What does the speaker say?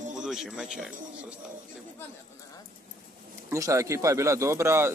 Budućim mečevima, sve ostalo. Ništa, ekipa je bila dobra.